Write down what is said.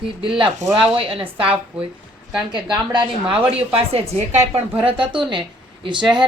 દિલ્લા ભોળા હોય અને સાફ હોય, કારણ કે ગામડાની માવડીઓ પાસે જે કાંઈ પણ ભરત હતું ને એ શહેર.